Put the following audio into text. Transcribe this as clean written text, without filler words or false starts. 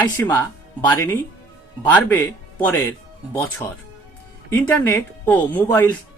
সীমা বাড়েনি, বাড়বে পরের বছর। ইন্টারনেট ও মোবাইল।